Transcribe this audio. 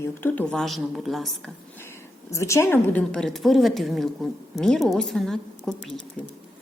Тут уважно, будь ласка. Звичайно, будемо перетворювати в мілку міру, ось вона, копійки.